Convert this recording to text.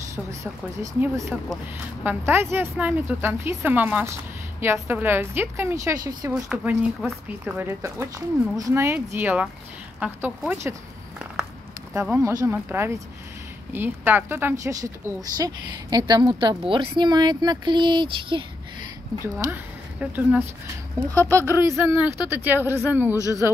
Что высоко? Здесь не высоко. Фантазия с нами. Тут Анфиса, мамаш. Я оставляю с детками чаще всего, чтобы они их воспитывали. Это очень нужное дело. А кто хочет, того можем отправить. И так, кто там чешет уши? Это мутабор снимает наклеечки. Да. Тут у нас ухо погрызанное. Кто-то тебя грызанул уже за